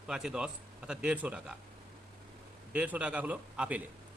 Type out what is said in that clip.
5-এ 10, অর্থাৎ 150 টাকা। 150 টাকা হলো আপেলে।